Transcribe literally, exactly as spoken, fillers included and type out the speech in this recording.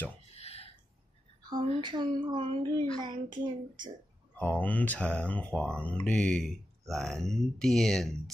种。红橙黄绿蓝靛紫。红橙黄绿蓝靛。